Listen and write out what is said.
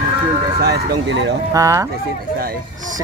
66 dong dili no? Ha? 66.